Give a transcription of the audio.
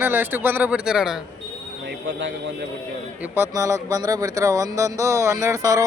ಎಷ್ಟಕ್ಕೆ ಬಂದರೆ ಬಿಡ್ತೀರಣ್ಣ? 24 ಬಂದರೆ ಬಿಡ್ತೀವಿ. 24 ಬಂದರೆ ಬಿಡ್ತೀರ. ಒಂದೊಂದು 12,000.